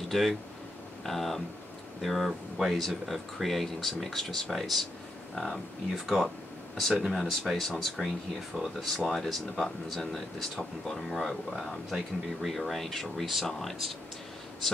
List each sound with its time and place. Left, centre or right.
0.1 s speech: centre